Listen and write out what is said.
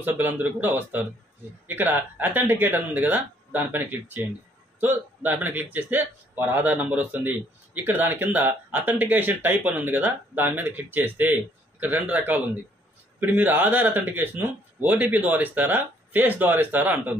సభ్యులందరూ కూడా వస్తారు. ఇక్కడ అథెంటికేట్ అని ఉంది కదా, దానిపైన క్లిక్ చేయండి. సో దానిపైన క్లిక్ చేస్తే వారి ఆధార్ నెంబర్ వస్తుంది. ఇక్కడ దాని కింద అథెంటికేషన్ టైప్ అని ఉంది కదా, దాని మీద క్లిక్ చేస్తే ఇక్కడ రెండు రకాలు ఉంది. ఇప్పుడు మీరు ఆధార్ అథెంటికేషను ఓటీపీ ద్వారా ఇస్తారా, ఫేస్ ద్వారా ఇస్తారా అంటుంది.